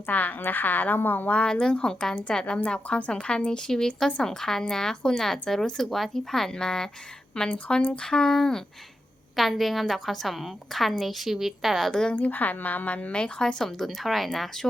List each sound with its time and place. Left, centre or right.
0.0 s a woman's voice: left
1.3 s speech: left
7.4 s speech: left
8.0 s speech: centre
9.3 s a woman's voice: centre
11.9 s speech: centre
12.3 s a woman's voice: left
13.1 s speech: left